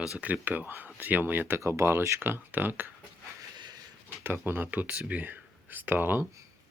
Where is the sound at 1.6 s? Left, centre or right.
Right.